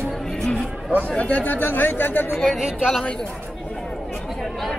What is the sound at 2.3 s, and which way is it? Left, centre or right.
Speech, centre.